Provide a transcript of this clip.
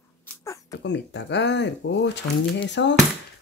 조금 있다가 이거 정리해서.